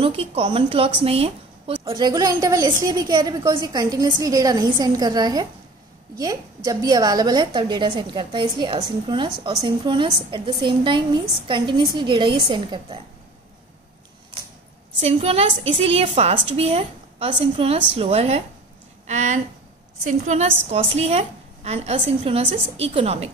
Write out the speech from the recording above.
दोनों की common clocks नहीं है। और रेगुलर इंटरवल इसलिए भी कह रहे हैं because ये कंटिन्यूसली डेटा नहीं सेंड कर रहा है, ये जब भी अवेलेबल है तब डेटा सेंड करता है, इसलिए असिंक्रोनस और synchronous at the same time means continuously data ये सेंड करता है। सिंक्रोनस इसीलिए फास्ट भी है, असिंक्रोनस स्लोअर है, and synchronous costly है and asynchronous is economic.